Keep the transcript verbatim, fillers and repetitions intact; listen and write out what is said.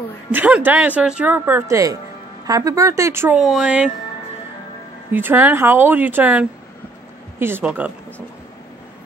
Dinosaur, it's your birthday. Happy birthday, Troy. You turn? How old you turn? He just woke up.